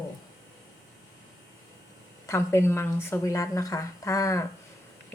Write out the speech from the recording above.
ทำเป็นมังสวิรัตินะคะ ถ้า